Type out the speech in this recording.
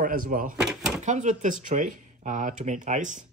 As well. It comes with this tray to make ice.